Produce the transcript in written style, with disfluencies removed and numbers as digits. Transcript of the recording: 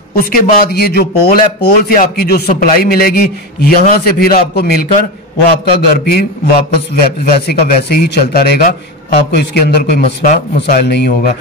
उसके बाद ये जो पोल है, पोल से आपकी जो सप्लाई मिलेगी यहाँ से फिर आपको मिलकर वो आपका घर भी वापस वैसे का वैसे ही चलता रहेगा, आपको इसके अंदर कोई मसला मसाइल नहीं होगा।